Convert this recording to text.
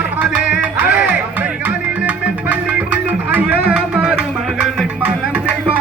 பள்ளி உள்ளும் ஐயா மருமகளை மனம்.